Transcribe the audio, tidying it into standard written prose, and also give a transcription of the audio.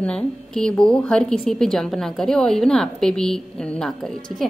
है कि वो हर किसी पे जंप ना करे और इवन आप पे भी ना करे, ठीक है।